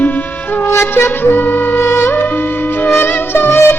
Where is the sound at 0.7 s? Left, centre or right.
Left.